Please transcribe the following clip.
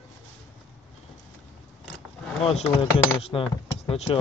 Начал я, конечно, сначала.